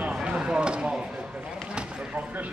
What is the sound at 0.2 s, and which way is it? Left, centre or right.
Chop, centre.